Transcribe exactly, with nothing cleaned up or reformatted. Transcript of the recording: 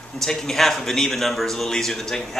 And taking half of an even number is a little easier than taking